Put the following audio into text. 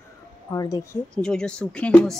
और देखिए जो जो सूखे हैं।